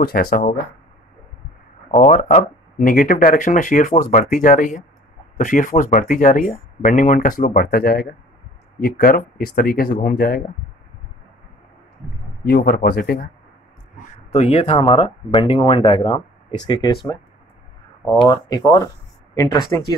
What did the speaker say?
कुछ ऐसा होगा। और अब नेगेटिव डायरेक्शन में shear force बढ़ती जा रही है, तो shear force बढ़ती जा रही है, बेंडिंग मोमेंट का स्लोप बढ़ता जाएगा, ये कर्व इस तरीके से घूम जाएगा, ये ऊपर पॉजिटिव है। तो ये था हमारा bending moment diagram इसके केस में। और एक और इंटरेस्टिंग चीज़।